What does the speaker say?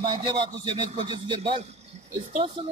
Mai întreb acum semnez procesul verbal? Stați să